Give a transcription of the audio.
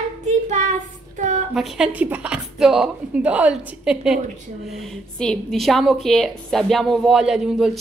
Antipasto. Ma che antipasto? Dolce. Dolce, volevo dire. Sì, diciamo che se abbiamo voglia di un dolce.